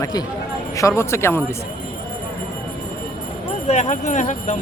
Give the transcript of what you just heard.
নাকি? সর্বোচ্চ কেমন দিছে? এক একজন এক এক দাম।